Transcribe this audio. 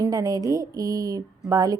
అనేది ఈ బాలి.